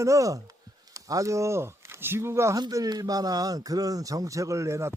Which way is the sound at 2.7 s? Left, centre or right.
Right.